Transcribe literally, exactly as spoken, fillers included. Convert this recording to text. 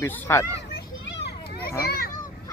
Hut. Huh?